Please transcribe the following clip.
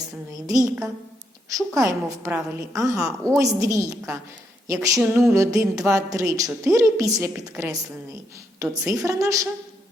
Двійка. Шукаємо в правилі. Ага, ось двійка. Якщо 0, 1, 2, 3, 4 після підкресленої, то цифра наша.